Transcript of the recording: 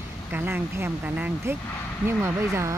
Cả làng thèm, cả làng thích. Nhưng mà bây giờ.